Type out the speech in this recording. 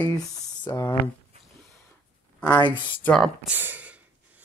I stopped.